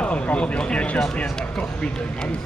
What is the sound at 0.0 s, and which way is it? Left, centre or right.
Speech, left.